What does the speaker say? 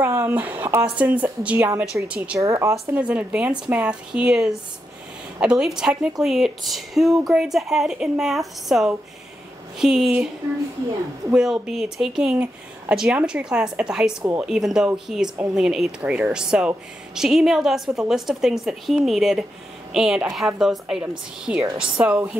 From Austin's geometry teacher. Austin is in advanced math. He is, I believe, technically 2 grades ahead in math, so he will be taking a geometry class at the high school, even though he's only an 8th grader. So she emailed us with a list of things that he needed, and I have those items here. So he